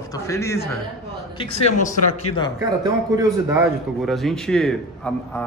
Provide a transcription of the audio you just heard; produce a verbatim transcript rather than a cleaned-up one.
Tô feliz, velho. O que que você ia mostrar aqui da... Cara, tem uma curiosidade, Toguro. A gente... A, a